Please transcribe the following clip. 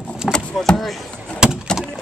Come on, Jerry.